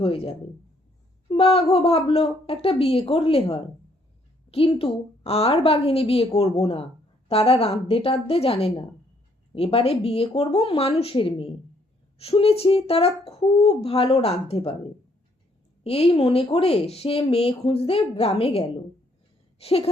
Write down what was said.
হয়ে যাবে। বাঘও ভাবল একটা বিয়ে করলে হয়, কিন্তু আর বাঘিনী বিয়ে করব না, তারা রাঁধতে টাঁধতে জানে না। এবারে বিয়ে করব মানুষের মেয়ে, শুনেছি তারা খুব ভালো রাঁধতে পারে। এই মনে করে সে মেয়ে খুঁজতে গ্রামে গেল। সেখানে।